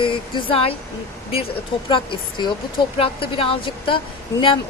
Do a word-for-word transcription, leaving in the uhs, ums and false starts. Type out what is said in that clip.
Güzel bir toprak istiyor. Bu toprakta birazcık da nem.